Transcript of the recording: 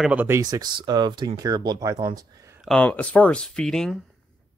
Talking about the basics of taking care of blood pythons. As far as feeding,